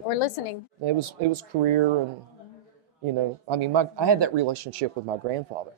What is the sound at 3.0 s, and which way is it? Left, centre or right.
Speech, right.